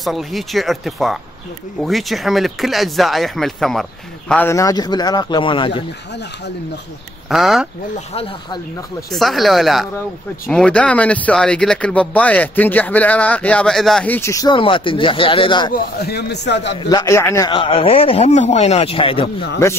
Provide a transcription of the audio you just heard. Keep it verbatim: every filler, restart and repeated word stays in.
هيك ارتفاع وهيك حمل بكل اجزائه يحمل ثمر، هذا ناجح بالعراق لو ما ناجح؟ يعني حالها حال النخلة. ها؟ والله حالها حال النخلة. صح لو لا؟ مو دائما السؤال يقول لك الببايه تنجح بالعراق، يابا إذا هيك شلون ما تنجح؟ يعني إذا يم السيد عبد لا يعني غير هم هواي ناجحة عندهم. نعم. بس.